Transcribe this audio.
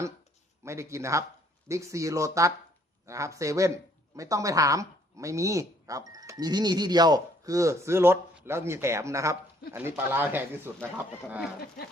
ไม่ได้กินนะครับบิ๊กซีโลตัสนะครับเซเว่นไม่ต้องไปถามไม่มีครับ มีที่นี่ที่เดียวคือซื้อรถแล้วมีแถมนะครับ อันนี้ปลาร้าแพงที่สุดนะครับ